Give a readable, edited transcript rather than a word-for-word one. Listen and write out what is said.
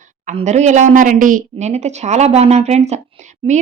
అందరూ ఎలా ఉన్నారండి? నేనైతే చాలా బాగున్నాను ఫ్రెండ్స్. మీరు.